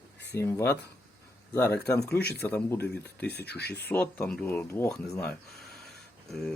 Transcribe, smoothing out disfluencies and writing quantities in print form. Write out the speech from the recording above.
7 Вт. Зараз як тен включиться, там буде від 1600 там, до 2, не знаю.